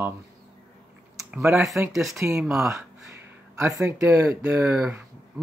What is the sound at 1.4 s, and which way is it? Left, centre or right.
Speech, right.